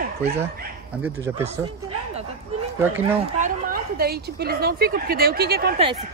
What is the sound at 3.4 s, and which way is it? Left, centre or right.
A woman's voice, right.